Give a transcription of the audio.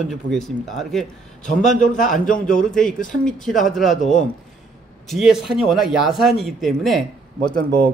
좀 보겠습니다. 이렇게 전반적으로 다 안정적으로 돼 있고 산 밑이라 하더라도 뒤에 산이 워낙 야산이기 때문에 뭐 어떤 뭐